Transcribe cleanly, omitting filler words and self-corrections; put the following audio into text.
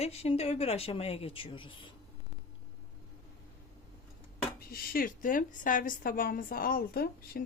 Şimdi öbür aşamaya geçiyoruz. Pişirdim. Servis tabağımıza aldım. Şimdi